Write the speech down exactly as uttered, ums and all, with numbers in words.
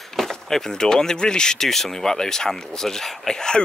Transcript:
Open the door, and they really should do something about those handles. I, just, I hope.